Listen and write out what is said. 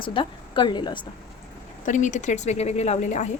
सुद्धा कळलेलं असतं. तरी मी इथे थ्रेड्स वेगळे वेगळे लावलेले आहे.